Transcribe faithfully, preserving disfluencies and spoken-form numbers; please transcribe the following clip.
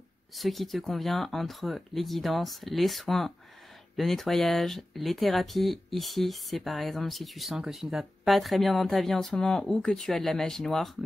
Ce qui te convient entre les guidances, les soins, le nettoyage, les thérapies. Ici, c'est par exemple si tu sens que tu ne vas pas très bien dans ta vie en ce moment ou que tu as de la magie noire.